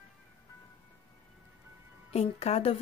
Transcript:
Em cada